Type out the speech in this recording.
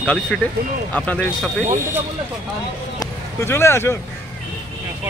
Galiff স্ট্রিটে আপনাদের সাথে। তো চলে আসুন।